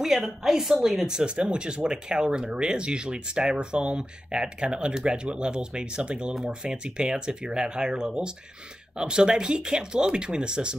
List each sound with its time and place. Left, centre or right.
0.0 s speech: centre